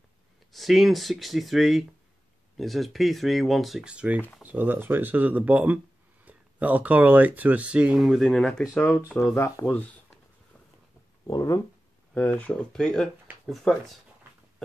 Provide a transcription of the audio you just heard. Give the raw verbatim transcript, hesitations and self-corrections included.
Scene sixty-three, it says P three one six three, so that's what it says at the bottom. That'll correlate to a scene within an episode, so that was one of them. Uh, shot of Peter. In fact,